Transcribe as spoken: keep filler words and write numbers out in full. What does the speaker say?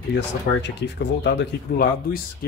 E essa parte aqui fica voltada aqui pro lado esquerdo.